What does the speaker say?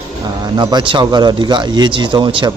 နံပါတ်6ကတော့အဓိကအရေးကြီးဆုံးအချက်။